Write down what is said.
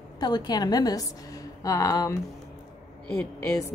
Pelecanimimus. It is